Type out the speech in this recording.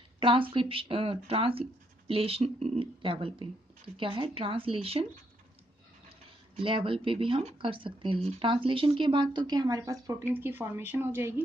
Translation level पे। तो क्या है, ट्रांसलेशन लेवल पे भी हम कर सकते हैं। ट्रांसलेशन के बाद तो क्या हमारे पास प्रोटीन्स की फॉर्मेशन हो जाएगी।